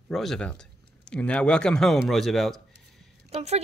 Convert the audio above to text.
Roosevelt. And now, welcome home, Roosevelt. Don't forget.